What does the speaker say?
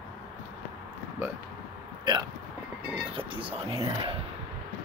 But yeah, put these on here.